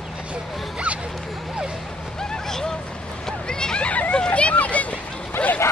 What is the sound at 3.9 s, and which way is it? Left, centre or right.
Hubbub, left.